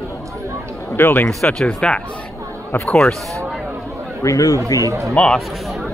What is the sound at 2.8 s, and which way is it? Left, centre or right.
Speech, centre.